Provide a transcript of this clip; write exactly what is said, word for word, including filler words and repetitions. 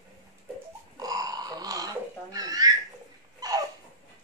Cov me nyuam noj tsis tau ne.